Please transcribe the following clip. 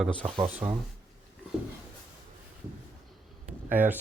Saxlasın. Əgər.